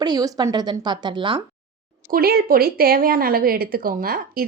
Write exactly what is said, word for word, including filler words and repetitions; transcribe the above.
எப்படி யூஸ் பண்ணுறதுன்னு பார்த்துடலாம். குளியல் பொடி தேவையான அளவு எடுத்துக்கோங்க. இது.